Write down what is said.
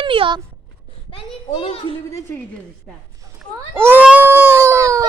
İzlemiyorum. Onun filmini çekeceğiz işte. Oo!